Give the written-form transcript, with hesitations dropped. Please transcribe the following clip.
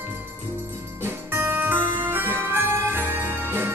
(no speech)